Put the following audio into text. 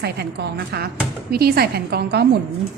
ใส่แผ่นกรองนะคะ วิธีใส่แผ่นกรองก็หมุน